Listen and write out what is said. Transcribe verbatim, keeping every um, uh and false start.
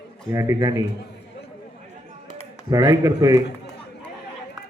या ठिकाणी चढाई करतोय.